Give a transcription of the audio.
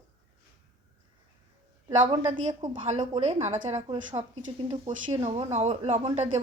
লবণটা দিয়ে খুব ভালো করে নাড়াচাড়া করে সব কিছু কিন্তু কষিয়ে নেবো। লবণটা দেওয়ার।